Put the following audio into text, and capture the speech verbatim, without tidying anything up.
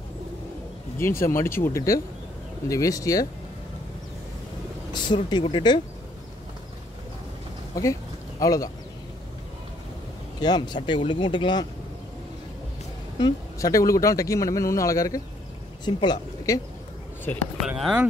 ஜீன்ஸை மடித்து விட்டுட்டு இந்த வேஷ்டியை சுருட்டி விட்டுட்டு, ஓகே, அவ்வளோதான். ஓகே, சட்டையை உள்ளுக்கும் விட்டுக்கலாம். ம் சட்டையை உள்ளுக்கு விட்டாலும் டக்கிங் பண்ண இன்னும் அழகாக இருக்குது, சிம்பிளாக. ஓகே, சரி பாருங்க.